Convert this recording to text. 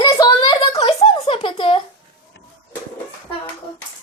Enes, onları da koysana sepete. Tamam, koy.